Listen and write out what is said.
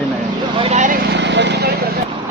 नाही.